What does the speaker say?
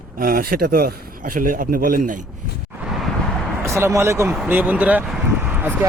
সেটা তো আসলে আপনি বলেন নাই। আসসালামু আলাইকুম প্রিয় বন্ধুরা, আজকে।